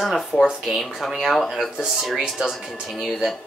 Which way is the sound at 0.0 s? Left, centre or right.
Centre.